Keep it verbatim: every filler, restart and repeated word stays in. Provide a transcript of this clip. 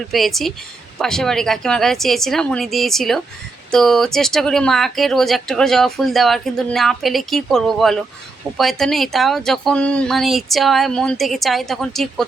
পেয়েছি। পাশের বাড়ি কাকিমার কাছে চেয়েছিলাম, উনি দিয়েছিল। তো চেষ্টা করি মাকে রোজ একটা করে জবা ফুল দেওয়ার, কিন্তু না পেলে কী করবো বলো, উপায় তো নেই। তাও যখন মানে ইচ্ছা হয়, মন থেকে চাই, তখন ঠিক।